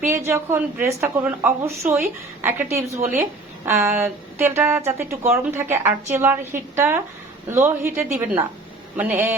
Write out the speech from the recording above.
পেঁয়াজ যখন ব্রেস্তা করবেন অবশ্যই একটা টিপস বলি, তেলটা যাতে একটু গরম থাকে, আর চুলার হিটটা লো হিটে দিবেন না, মানে।